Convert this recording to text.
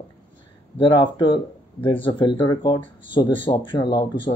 Thereafter, there is a filter record. So this option allows to